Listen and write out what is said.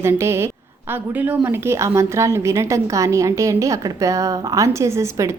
లేదంటే ఆ గుడిలో మనకి ఆ మంత్రాలను వినటం కానీ, అంటే అండి అక్కడ ఆన్ చేసేసి పెడితే.